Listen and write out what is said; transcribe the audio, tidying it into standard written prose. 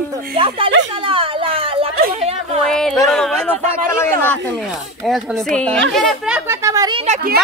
Ya está lista la ¿cómo se llama? Pero lo bueno fue que lo llenaste, mija. Eso es lo importante. ¿Quiere fresco de tamarindo aquí?